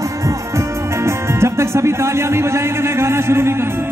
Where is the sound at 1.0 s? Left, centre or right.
Right.